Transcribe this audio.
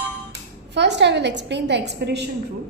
First, I will explain the expiration rule.